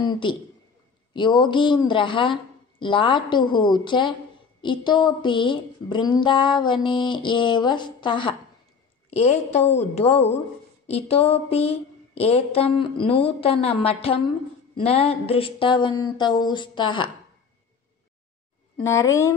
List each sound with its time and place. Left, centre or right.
0.0 s a man's voice: centre
18.8 s speech: centre